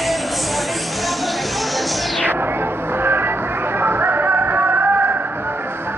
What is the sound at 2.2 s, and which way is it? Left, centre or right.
Music, right.